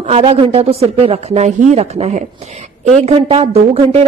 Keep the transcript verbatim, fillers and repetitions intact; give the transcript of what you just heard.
आधा घंटा तो सिर पे रखना ही रखना है। एक घंटा दो घंटे।